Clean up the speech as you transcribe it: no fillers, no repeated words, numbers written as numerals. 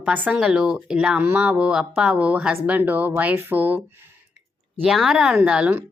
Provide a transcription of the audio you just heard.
பசங்களோ இல்லை அம்மாவோ அப்பாவோ ஹஸ்பண்டோ ஒய்ஃபோ யாராக இருந்தாலும்.